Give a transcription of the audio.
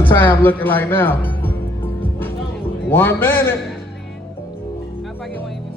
Time looking like now? 1 minute.